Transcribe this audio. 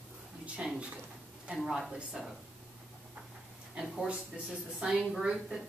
You changed it, and rightly so. And of course, this is the same group that